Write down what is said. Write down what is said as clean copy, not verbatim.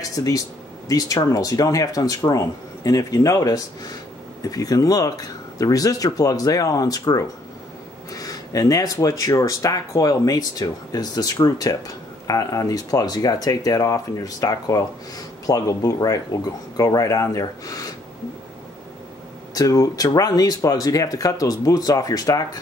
To these terminals. You don't have to unscrew them. And if you notice, if you can look, the resistor plugs, they all unscrew. And that's what your stock coil mates to, is the screw tip on these plugs. You got to take that off and your stock coil plug will boot right, will go right on there. To run these plugs, you'd have to cut those boots off your stock.